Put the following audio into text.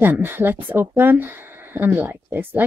Then let's open and like this.